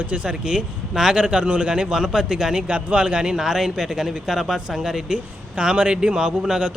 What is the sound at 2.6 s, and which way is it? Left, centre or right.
Speech, right.